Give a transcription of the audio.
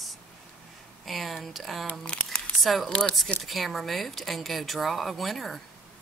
And so let's get the camera moved and go draw a winner.